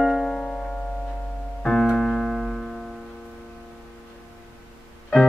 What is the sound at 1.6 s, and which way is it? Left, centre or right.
Piano, centre.